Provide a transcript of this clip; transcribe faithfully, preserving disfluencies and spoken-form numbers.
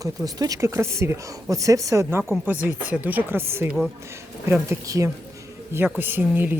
От листочки красиві. Оце все одна композиція. Дуже красиво. Прям такі, як осінні.